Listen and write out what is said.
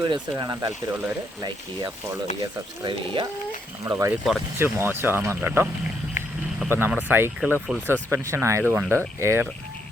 Videos കാണാൻ താല്പര്യമുള്ളവർ like ചെയ്യുക, ഫോളോ ചെയ്യുക, സബ്സ്ക്രൈബ് ചെയ്യുക. നമ്മുടെ വഴി കുറച്ച് മോശമാകുന്നുണ്ട് കേട്ടോ. അപ്പോൾ നമ്മുടെ cycle full suspension ആയതുകൊണ്ട് എയർ